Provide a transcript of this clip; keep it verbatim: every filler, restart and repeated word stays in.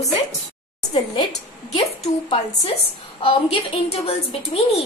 Close it. The lid, give two pulses, um, give intervals between each.